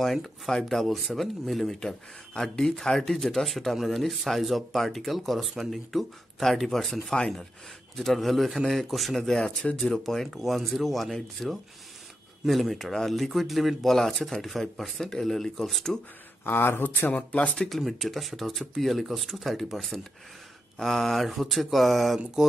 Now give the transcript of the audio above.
0.577 millimeter। আর D30 যেটা, সেটা আমরা জানি size of particle corresponding to 30% finer, যেটার ভ্যালু এখানে কোশ্চেনে দেওয়া আছে 0.10180 millimeter। আর লিকুইড লিমিট বলা আছে 35%, LL equals to. আর হচ্ছে আমার প্লাস্টিক লিমিট যেটা, সেটা হচ্ছে PL equals to 30%। আর হচ্ছে।